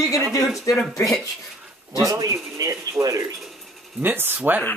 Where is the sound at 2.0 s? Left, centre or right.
Right.